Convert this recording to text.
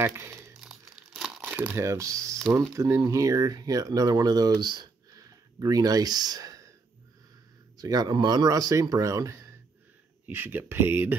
Should have something in here. Yeah, another one of those green ice. So we got Amon-Ra St. Brown. He should get paid.